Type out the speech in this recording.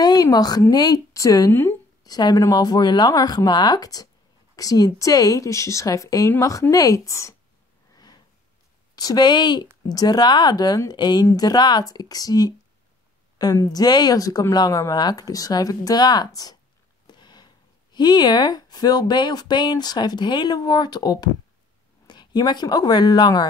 Twee magneten. Zij hebben hem al voor je langer gemaakt. Ik zie een T, dus je schrijft één magneet. Twee draden, één draad. Ik zie een D als ik hem langer maak, dus schrijf ik draad. Hier, vul B of P in, schrijf het hele woord op. Hier maak je hem ook weer langer.